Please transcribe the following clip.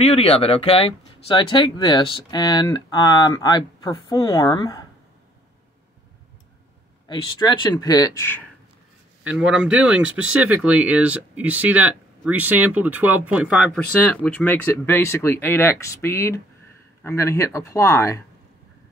Beauty of it, okay? So I take this and I perform a stretch and pitch, and what I'm doing specifically is, you see that resample to 12.5%, which makes it basically 8x speed. I'm going to hit apply.